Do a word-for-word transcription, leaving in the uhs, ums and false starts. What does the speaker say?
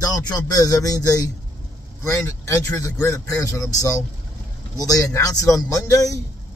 Donald Trump is. Everything's a grand entrance, a grand appearance for them. So, will they announce it on Monday?